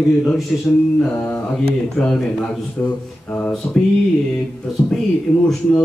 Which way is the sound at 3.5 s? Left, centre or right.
Centre.